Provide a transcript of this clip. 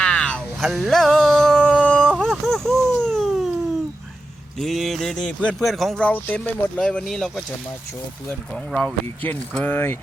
วฮัลโหล ดีดีดีเพื่อนเพื่อนของเราเต็มไปหมดเลย วันนี้เราก็จะมาโชว์เพื่อนของเราอีกเช่นเคย